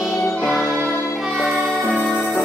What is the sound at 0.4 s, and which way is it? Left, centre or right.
Music, centre.